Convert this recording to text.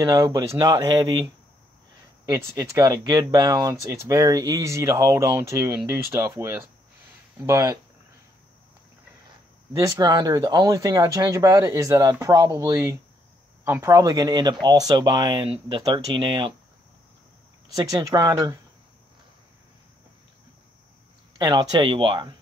You know, but it's not heavy. It's got a good balance. It's very easy to hold on to and do stuff with. But this grinder, the only thing I'd change about it is that I'm probably going to end up also buying the 13 amp 6-inch grinder. And I'll tell you why.